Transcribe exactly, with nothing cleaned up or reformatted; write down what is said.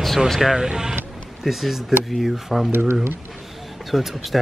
So scary. This is the view from the room. So it's upstairs.